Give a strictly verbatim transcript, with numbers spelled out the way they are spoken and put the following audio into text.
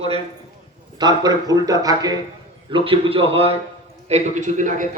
করেন, তারপরে ফুলটা থাকে, লক্ষ্মী পুজো হয়। এই তো কিছুদিন আগে।